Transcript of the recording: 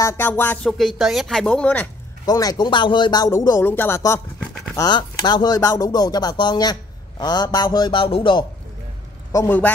Kawasaki TF24 nữa nè. Con này cũng bao hơi bao đủ đồ luôn cho bà con. Đó, bao hơi bao đủ đồ cho bà con nha. Đó, bao hơi bao đủ đồ. Con 13.